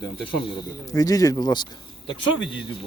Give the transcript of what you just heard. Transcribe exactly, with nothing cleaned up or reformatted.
Ти що мені робити? Відійдіть, будь ласка. Так що відійди, будь